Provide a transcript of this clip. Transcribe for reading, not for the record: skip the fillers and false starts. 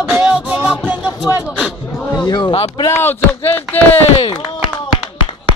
Veo que lo prendo fuego. ¡Aplausos, gente!